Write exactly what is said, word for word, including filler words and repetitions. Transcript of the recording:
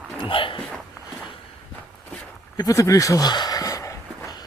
І потеплішало.